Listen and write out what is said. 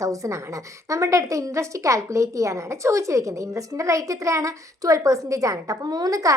ആണ്. നമ്മുടെ അടുത്ത് ഇൻട്രസ്റ്റ് കാൽക്കുലേറ്റ് ചെയ്യാനാണ് ചോദിച്ചിരിക്കുന്നത്. ഇൻട്രസ്റ്റിന്റെ റേറ്റ് എത്രയാണ്? 12% ആണ് കേട്ടോ. അപ്പോൾ മൂന്ന്.